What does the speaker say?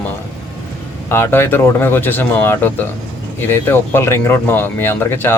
Auto అయితే road మీదకి వచ్చేసాం మా ఆటోతో. ఇదైతే ఉప్పల్ రింగ్ రోడ్ మా. మీ అందరికీ చాలా.